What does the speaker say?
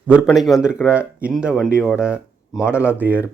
விற்பனைக்கு வந்திருக்கிற இந்த வண்டியோட model of the year.